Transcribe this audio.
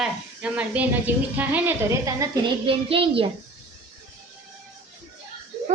અમારી બેન હજી ઉઠા હે ને તો રહેતા નથી ને. એક બેન ક્યાં ગયા?